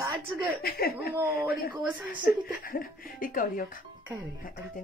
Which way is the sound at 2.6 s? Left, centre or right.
Left.